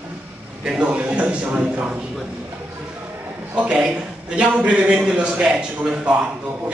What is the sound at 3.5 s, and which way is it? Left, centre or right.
A man's voice, centre.